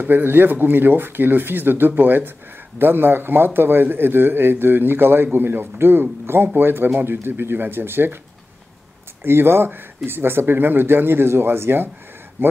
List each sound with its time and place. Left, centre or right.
0.0 s a man's voice: right
9.2 s a man's voice: right